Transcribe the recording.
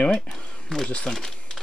Anyway, what is this thing?